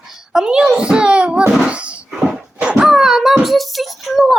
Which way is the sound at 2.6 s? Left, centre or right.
Centre.